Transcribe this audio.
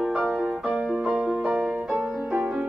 (no speech)